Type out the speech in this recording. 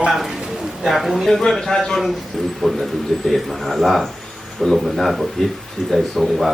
จากภูมิด้วยประชาชน ภูมิพลอดุลยเดชมหาราช บรมนาถบพิตรที่ได้ทรงวาง